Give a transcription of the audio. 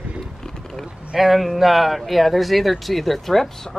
And yeah, there's either thrips